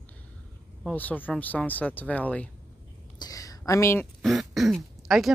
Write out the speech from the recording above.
Also from Sunset Valley. I mean, I can